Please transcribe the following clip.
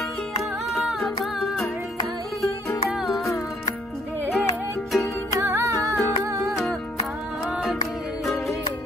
আবার যাইয়া দেখি না আগে।